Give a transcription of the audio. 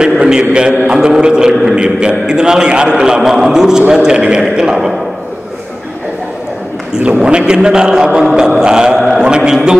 Select பண்ணியிருக்க, அந்த ஊரை செலக்ட் பண்ணியிருக்க. இதனால யாருக்கு லாபம்? அந்த ஊர் சிவாச்சாரியாருக்கு லாபம். இதுல உனக்கு என்னடா லாபம்னு பார்த்தா, உனக்கு இந்த